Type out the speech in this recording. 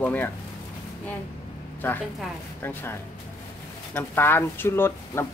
บ่แม่ แม่น จ้ะ ตั้งฉ่าย ตั้งฉ่าย น้ำตาล ชูรส น้ำ